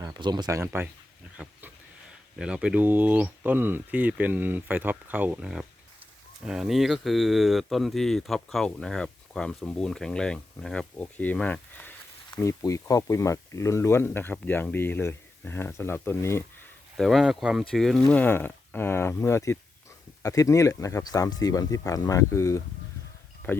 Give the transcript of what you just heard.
ผสมผสานกันไปนะครับ เดี๋ยวเราไปดูต้นที่เป็นไฟท็อปเข้านะครับ นี่ก็คือต้นที่ท็อปเข้านะครับ ความสมบูรณ์แข็งแรงนะครับ โอเคมาก มีปุ๋ยคอกปุ๋ยหมักล้วนๆนะครับ อย่างดีเลยนะฮะสำหรับต้นนี้ แต่ว่าความชื้นเมื่อ อาทิตย์นี้แหละนะครับ3-4 วันที่ผ่านมาคือ พา